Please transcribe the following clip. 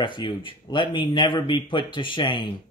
Refuge. Let me never be put to shame.